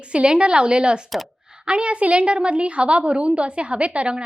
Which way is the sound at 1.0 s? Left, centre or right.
Centre.